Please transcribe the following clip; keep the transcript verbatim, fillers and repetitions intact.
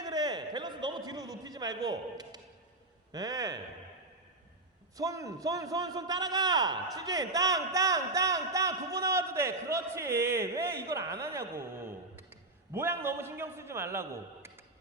그래. 밸런스 너무 뒤로 눕히지 말고. 예. 손, 손, 손, 손 따라가. 추진, 땅, 땅, 땅, 땅. 구부 나와도 돼. 그렇지. 왜 이걸 안 하냐고. 모양 너무 신경 쓰지 말라고.